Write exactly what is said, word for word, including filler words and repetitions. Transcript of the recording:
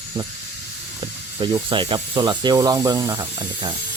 มา ประยุกต์ใส่กับโซลาร์เซลล์ลองเบิ่งนะครับ อันนี้ก็